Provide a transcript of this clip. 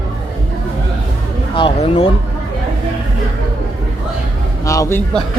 เอาทางนู้น เอาวิ่งไป